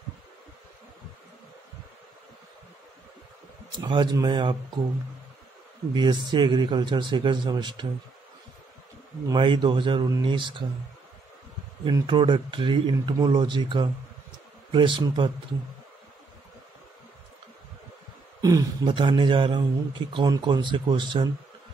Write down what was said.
आज मैं आपको BSc agriculture second semester मई 2019 का इंट्रोडक्टरी इंटमोलॉजी का प्रश्न पत्र बताने जा रहा हूं कि कौन कौन से क्वेश्चन।